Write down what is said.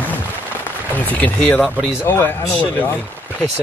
I don't know if you can hear that, but he's absolutely pissing.